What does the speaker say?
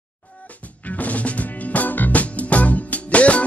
(no speech)